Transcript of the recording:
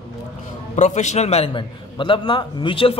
Professional management मतलब ना mutual.